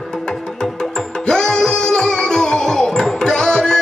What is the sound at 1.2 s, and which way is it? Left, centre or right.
Music, centre.